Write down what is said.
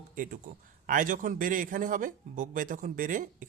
এটুকু। আয় যখন বেড়ে এখানে হবে, ভোগ ব্যয় তখন বেড়ে।